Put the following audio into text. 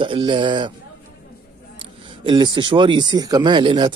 الاستشوار يسيح كمان، لأنها.